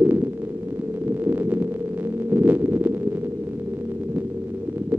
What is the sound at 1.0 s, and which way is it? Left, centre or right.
Heart murmur, right.